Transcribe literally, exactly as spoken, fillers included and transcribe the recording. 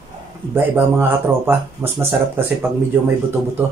Iba-iba mga katropa. Mas masarap kasi pag medyo may buto-buto.